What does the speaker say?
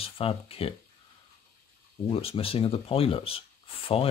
Fabkit. All that's missing are the pilots. Fire.